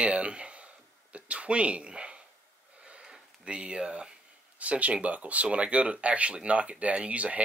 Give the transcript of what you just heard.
In between the cinching buckle. So when I go to actually knock it down, you use a